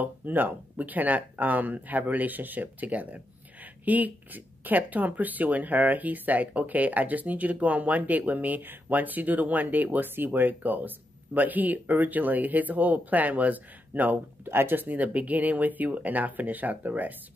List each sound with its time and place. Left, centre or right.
0.0 s speech: right